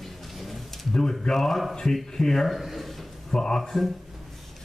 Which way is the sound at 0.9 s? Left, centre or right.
Centre.